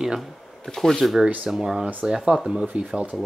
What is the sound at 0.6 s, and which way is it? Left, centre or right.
Speech, centre.